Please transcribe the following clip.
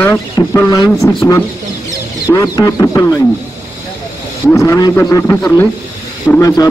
99961 82999। ये सारे एक बार नोट भी कर लें। और मैं चाहता